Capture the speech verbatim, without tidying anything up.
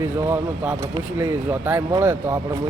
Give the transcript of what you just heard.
જોવાનું. તો આપણે પૂછી લઈએ, જો ટાઈમ મળે તો આપણે.